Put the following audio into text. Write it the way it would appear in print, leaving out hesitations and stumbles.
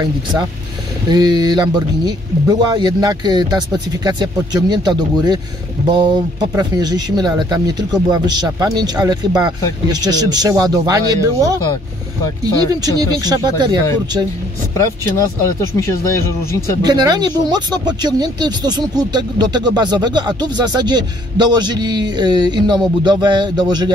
Indixa Lamborghini, była jednak ta specyfikacja podciągnięta do góry, bo popraw mnie, jeżeli się mylę, ale tam nie tylko była wyższa pamięć, ale chyba tak jeszcze szybsze ładowanie było. Tak. I nie wiem, czy nie większa bateria, tak kurczę. Sprawdźcie nas, ale też mi się zdaje, że różnice były większe. Generalnie Był mocno podciągnięty w stosunku do tego bazowego, a tu w zasadzie dołożyli inną obudowę, dołożyli.